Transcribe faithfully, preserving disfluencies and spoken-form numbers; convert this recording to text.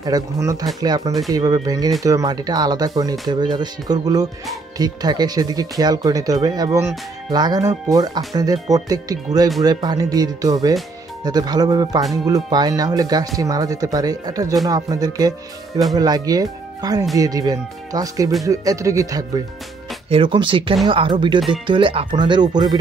এটা ঘন থাকলে আপনাদেরকে এইভাবে ভেঙে নিতে হবে, মাটিটা আলাদা করে নিতে হবে যাতে শিকড়গুলো ঠিক থাকে সেদিকে খেয়াল করে নিতে হবে। এবং লাগানোর পর আপনাদের প্রত্যেকটি গুঁড়ায় গুঁড়ায় পানি দিয়ে দিতে হবে যাতে ভালোভাবে পানিগুলো পায়, না হলে গাছটি মারা যেতে পারে। এটার জন্য আপনাদেরকে এভাবে লাগিয়ে পানি দিয়ে দিবেন। তো আজকের ভিডিও এতটুকুই থাকবে। এরকম শিক্ষণীয় আরও ভিডিও দেখতে হলে আপনাদের উপরে।